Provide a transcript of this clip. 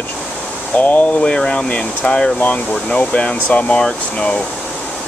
All the way around the entire longboard. No bandsaw marks, no.